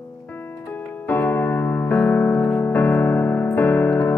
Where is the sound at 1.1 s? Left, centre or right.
Left.